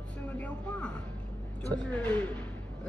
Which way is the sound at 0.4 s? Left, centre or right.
Centre.